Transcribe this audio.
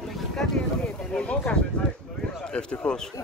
Λογικά διαλύεται, λογικά. Ευτυχώς.